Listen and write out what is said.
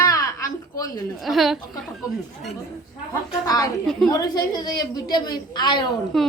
আমি কই গেল কথা কম। আর মরিচ হইছে যে ভিটামিন, আয়রন।